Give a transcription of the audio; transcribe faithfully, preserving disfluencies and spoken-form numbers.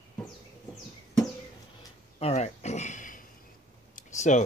All right. So.